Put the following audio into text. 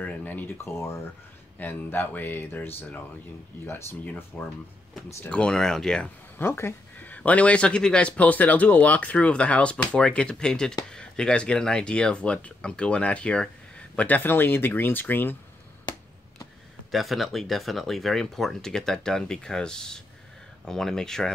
And any decor, and that way there's, you got some uniform instead of going around, yeah. Okay. Well, anyways, I'll keep you guys posted. I'll do a walkthrough of the house before I get to paint it, so you guys get an idea of what I'm going at here. But definitely need the green screen. Definitely, definitely very important to get that done because I want to make sure I have